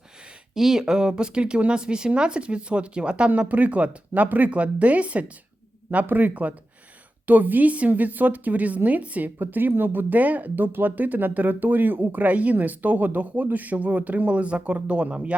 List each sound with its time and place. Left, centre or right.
0.5 s speech: centre; by 5.2 s right
6.1 s speech: right
9.4 s speech: right
14.3 s speech: right